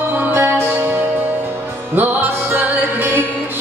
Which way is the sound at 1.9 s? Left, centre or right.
Right.